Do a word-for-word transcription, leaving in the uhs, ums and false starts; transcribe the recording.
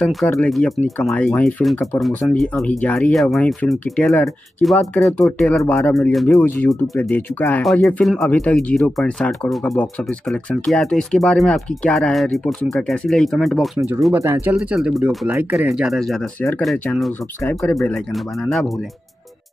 कर लेगी अपनी कमाई। वहीं फिल्म का प्रमोशन भी अभी जारी है। वहीं फिल्म की ट्रेलर की बात करें तो ट्रेलर बारह मिलियन व्यूज यूट्यूब पे दे चुका है और ये फिल्म अभी तक जीरो पॉइंट साठ करोड़ का box office collection किया है। तो इसके बारे में आपकी क्या राय है, रिपोर्ट सुनकर कैसी लगी, कमेंट बॉक्स में जरूर बताएं। चलते चलते वीडियो को लाइक करें, ज़्यादा से ज़्यादा शेयर करें, चैनल को सब्सक्राइब करें, बेल आइकन दबाना ना भूलें।